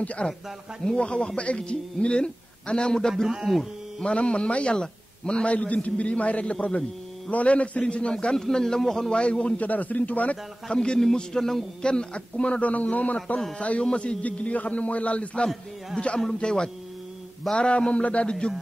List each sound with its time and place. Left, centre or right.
0.2 s a man's voice: centre
3.3 s speech: centre
4.0 s a man's voice: left
8.4 s a man's voice: centre
9.1 s a man's voice: left
9.6 s a man's voice: left
10.7 s a man's voice: left
11.8 s a man's voice: left
14.2 s a man's voice: left
16.3 s a man's voice: left